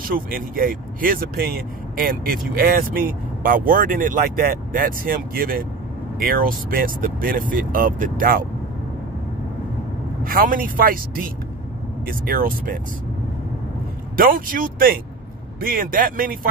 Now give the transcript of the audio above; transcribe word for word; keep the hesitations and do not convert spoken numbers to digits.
Truth, and he gave his opinion. And if you ask me, by wording it like that, that's him giving Errol Spence the benefit of the doubt. How many fights deep is Errol Spence? Don't you think being that many fights